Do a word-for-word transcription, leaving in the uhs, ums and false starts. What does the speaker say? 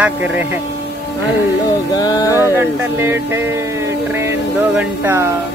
क्या करें? Hello guys, दो घंटा लेट है ट्रेन, दो घंटा।